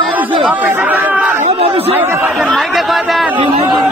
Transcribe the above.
মাইকে কয় দেন।